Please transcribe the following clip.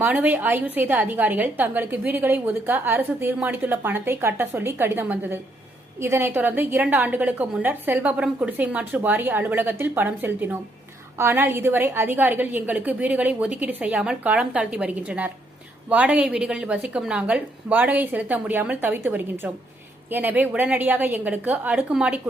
மனுவை ஆய்வு செய்த அதிகாரிகள் தங்களுக்கு வீடுகளை ஒதுக்க அரசு தீர்மானித்துள்ள பணத்தை கட்ட சொல்லி கடிதம் வந்தது. இதனைத் தொடர்ந்து 2 ஆண்டுகளுக்கு முன்னர் செல்வபுரம் குடிசை மாற்று வாரிய அலுவலகத்தில் பணம் செலுத்தினோம். ஆனால் இதுவரை அதிகாரிகள் எங்களுக்கு வீடுகளை ஒதுக்கீடு செய்யாமல் காலம் தாழ்த்தி வருகின்றனர். வாடகை வீடுகளில் வசிக்கும் நாங்கள் வாடகை செலுத்த முடியாமல் தவித்து வருகின்றோம். எனவே உடனடியாக எங்களுக்கு அடுக்குமாடி.